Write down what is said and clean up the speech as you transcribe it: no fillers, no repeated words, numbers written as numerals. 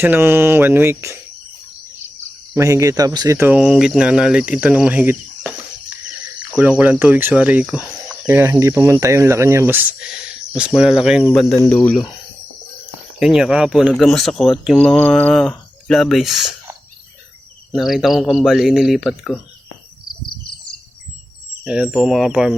Siya ng 1 week. Mahigit. Tapos itong gitna, nalit ito ng mahigit. Kulang-kulang 2 weeks wari ko. Kaya hindi pa man tayo yung laki niya. Mas malalaki yung bandang dulo. Yun nga, kahapon naggamas ako at yung mga labis. Nakita kong kambal, inilipat ko. Ayan po mga farm.